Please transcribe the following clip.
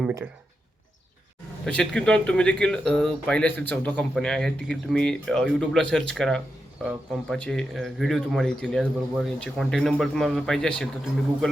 Limited. तर शेतकरी मित्रांनो, तुम्ही देखील पाहिले असेल 14 कंपन्या आहेत देखील. तुम्ही यूट्यूबला सर्च करा, पंपाचे व्हिडिओ तुम्हाला येतील. याचबरोबर यांचे कॉन्टॅक्ट नंबर तुम्हाला पाहिजे असेल तर तुम्ही गुगल.